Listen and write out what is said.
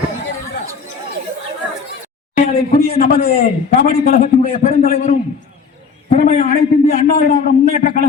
அதற்குரிய நமது கபடி கழகத்தினுடைய பெருந்தலைவரும் திறமை அனைத்து இந்திய அண்ணா திராவிட முன்னேற்ற கழக.